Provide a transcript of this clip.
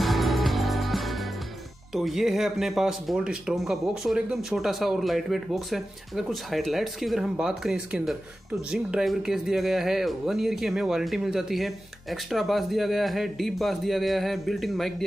तो ये है अपने पास बोल्ट स्ट्रोम का बॉक्स और एकदम छोटा सा और light weight box है। अगर कुछ हाईलाइट्स की अगर हम बात करें इसके अंदर तो zinc driver case दिया गया है, 1 ईयर की हमें वारंटी मिल जाती है, एक्स्ट्रा बास दिया गया है, डीप बास दिया गया है, built in mic दिया।